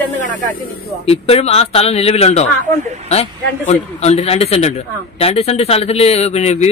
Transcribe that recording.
എന്ന് കണക്കാക്കി നിൽക്കുക. ഇപ്പോഴും ആ സ്ഥലം നിലവിലുണ്ടോ? ഉണ്ട്. ഉണ്ട്, 2 സെന്റ് ഉണ്ട്. 2 സെന്റ് സ്ഥലത്തിൽ പിന്നെ.